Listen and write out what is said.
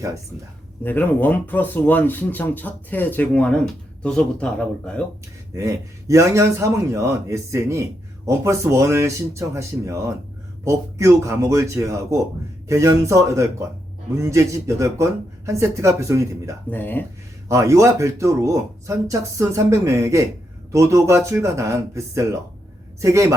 하겠습니다. 네, 그럼 1+1 신청 첫 해 제공하는 도서부터 알아볼까요? 네, 2학년, 3학년 SN이 1+1을 신청하시면 법규 과목을 제외하고 개념서 8권, 문제집 8권 한 세트가 배송이 됩니다. 네. 이와 별도로 선착순 300명에게 도도가 출간한 베스트셀러 세계.